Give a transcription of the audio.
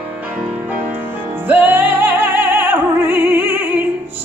There is.